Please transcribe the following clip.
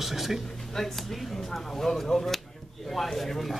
16? Like sleeping time I was quiet.